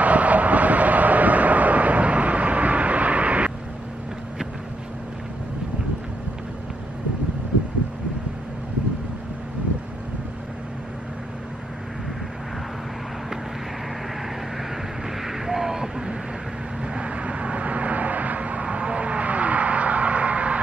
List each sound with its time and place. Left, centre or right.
0.0 s vehicle: right
15.2 s a sound: centre
16.9 s vehicle: right